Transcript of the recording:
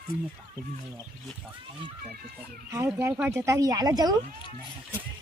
હા, ત્યારે પાછા જતા રહી, હાલ જવું.